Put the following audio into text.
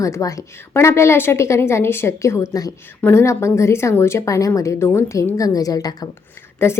महत्त्व आहे, पण आपल्याला अशा ठिकाणी जाणे शक्य होत नाही, म्हणून आपण घरीच आंघोळीच्या पाण्यामध्ये 2 थेंब गंगाजल टाकावं. तसे.